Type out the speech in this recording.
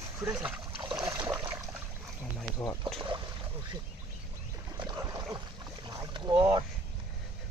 Oh my God. My God.